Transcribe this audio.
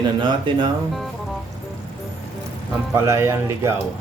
Na natin ang ampalayang ligaw.